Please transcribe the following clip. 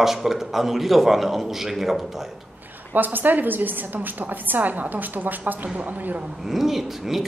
Пашпорт аннулированный, он уже не работает. Вас поставили в известность о том, что официально, о том, что ваш паспорт был аннулирован? Нет.